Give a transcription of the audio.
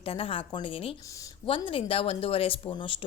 ಹಿಟ್ಟನ್ನು ಹಾಕ್ಕೊಂಡಿದ್ದೀನಿ. 1ರಿಂದ 1.5 ಸ್ಪೂನಷ್ಟು.